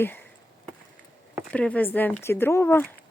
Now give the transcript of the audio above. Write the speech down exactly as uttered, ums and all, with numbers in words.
Привеземо ті дрова.